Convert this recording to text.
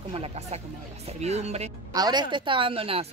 Como la casa como de la servidumbre. Ahora esta está abandonada.